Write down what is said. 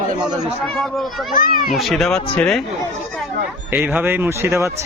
মুর্শিদাবাদ ছেড়ে এইভাবেই মুর্শিদাবাদ।